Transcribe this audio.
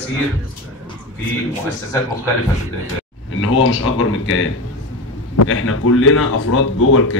في مؤسسات مختلفة، ان هو مش أكبر من الكيان، إحنا كلنا افراد جوه الكيان.